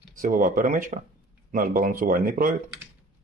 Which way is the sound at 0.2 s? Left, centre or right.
Right.